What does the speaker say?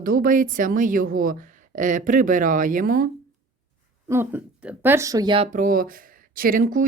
Подобається, ми його прибираємо. Ну, першу я про черенкую.